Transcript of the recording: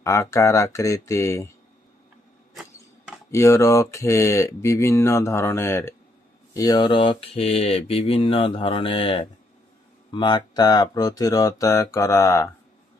আকার আকৃতি। ইয়রখে বিভিন্ন ধরনের, ইয়রখে বিভিন্ন ধরনের। মাক্তা প্রতিরোধ করা।